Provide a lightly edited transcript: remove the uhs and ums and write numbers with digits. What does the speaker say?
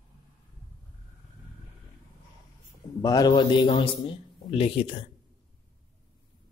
बार व देगांव इसमें उल्लेखित है।